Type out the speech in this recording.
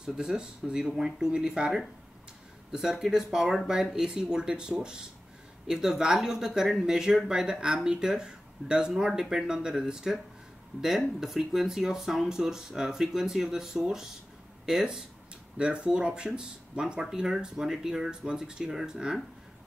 So this is 0.2 millifarad. The circuit is powered by an AC voltage source. If the value of the current measured by the ammeter does not depend on the resistor, then the frequency of sound source, frequency of the source is, there are four options: 140 Hertz, 180 Hertz, 160 Hertz and